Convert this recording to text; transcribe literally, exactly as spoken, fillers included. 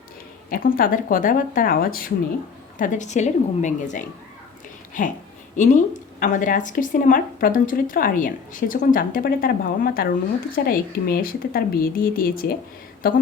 এখন তাদের কথাবার্তার আওয়াজ শুনে তাদের ছেলের ঘুম ভেঙে যায়। হ্যাঁ, ইনি আমাদের আজকের সিনেমার প্রধান চরিত্র আরিয়ান। সে যখন জানতে পারে তার বাবা মা তার অনুমতি ছাড়া একটি মেয়ের সাথে তার বিয়ে দিয়ে দিয়েছে, তখন।